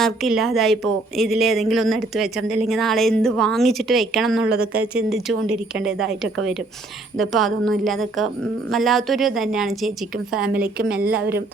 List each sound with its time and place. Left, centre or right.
0.0 s speech: centre
4.5 s speech: right
4.8 s speech: centre